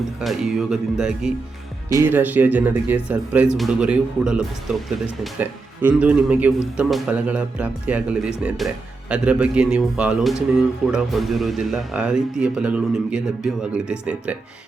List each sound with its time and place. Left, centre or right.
0.2 s a man's voice: centre